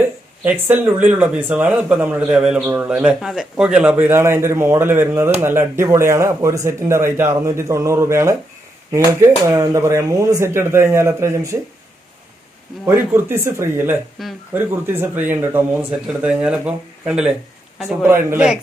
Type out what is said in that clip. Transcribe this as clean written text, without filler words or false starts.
എക്സലിന്റെ ഉള്ളിലുള്ള പീസുകളാണ് ഇപ്പൊ നമ്മുടെ അടുത്ത് അവൈലബിൾ ഉള്ളത്, അല്ലേ? അതെ. ഓക്കെ അല്ലേ? അപ്പൊ ഇതാണ് അതിന്റെ ഒരു മോഡൽ വരുന്നത്. നല്ല അടിപൊളിയാണ്. അപ്പോൾ ഒരു സെറ്റിന്റെ റേറ്റ് 690 രൂപയാണ്. നിങ്ങൾക്ക് എന്താ പറയാ, മൂന്ന് സെറ്റ് എടുത്തു കഴിഞ്ഞാൽ എത്ര ജംഷി? ഒരു കുർത്തീസ് ഫ്രീ അല്ലേ? ഒരു കുർത്തീസ് ഫ്രീ ഉണ്ട് കേട്ടോ മൂന്ന് സെറ്റ് എടുത്തു കഴിഞ്ഞാൽ. അപ്പം കണ്ടില്ലേ, സൂപ്പർ ആയിട്ടുണ്ടല്ലേ?